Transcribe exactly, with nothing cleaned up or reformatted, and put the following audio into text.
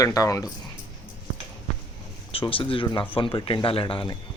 తింటా ఉండు. చూసి చూడు, నా ఫోన్ పెట్టిండా లేడా అని.